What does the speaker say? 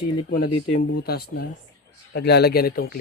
Silip mo na dito yung butas na paglalagyan itong clip.